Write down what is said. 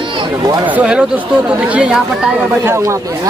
तो हेलो दोस्तों, तो देखिए यहाँ पर टाइगर बैठा है वहाँ पे।